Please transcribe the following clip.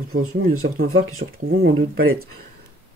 De toute façon, il y a certains fards qui se retrouveront dans d'autres palettes.